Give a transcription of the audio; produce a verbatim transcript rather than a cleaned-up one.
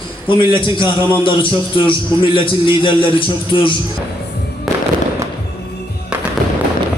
Bu milletin kahramanları çoktur, bu milletin liderleri çoktur.